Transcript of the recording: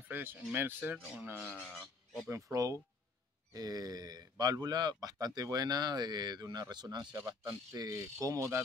Melzer, una Open Flow, válvula bastante buena, de una resonancia bastante cómoda.